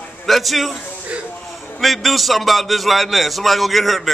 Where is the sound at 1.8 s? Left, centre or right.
Centre.